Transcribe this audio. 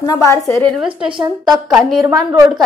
बार से railway station तक का निर्माण रोड का।